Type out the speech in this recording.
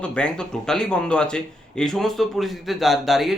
Bank তো totally বন্ধ আছে। এই সমস্ত পরিস্থিতিতে দাঁড়িয়ে।